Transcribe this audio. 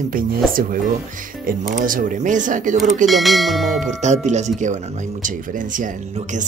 Desempeña este juego en modo sobremesa, que yo creo que es lo mismo en modo portátil, así que bueno, no hay mucha diferencia en lo que es.